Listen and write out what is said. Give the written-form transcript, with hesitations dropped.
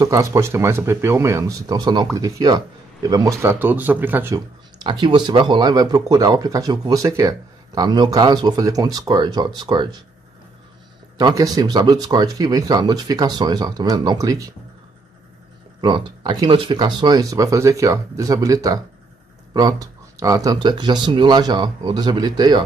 Seu caso pode ter mais app ou menos. Então só dá um clique aqui, ó, ele vai mostrar todos os aplicativos. Aqui você vai rolar e vai procurar o aplicativo que você quer, tá? No meu caso, vou fazer com o Discord, ó, Discord. Então aqui é simples, abre o Discord aqui, vem aqui, ó, notificações, ó, tá vendo? Dá um clique. Pronto. Aqui em notificações, você vai fazer aqui, ó, desabilitar. Pronto. Ah, tanto é que já sumiu lá já, ó. Eu desabilitei, ó.